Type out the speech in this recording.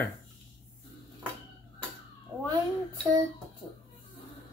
1, 2, 3.